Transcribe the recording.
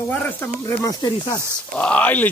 Lo voy a remasterizar. Ay, le